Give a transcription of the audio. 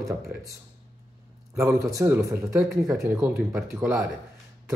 Qualità-prezzo. La valutazione dell'offerta tecnica tiene conto in particolare, tra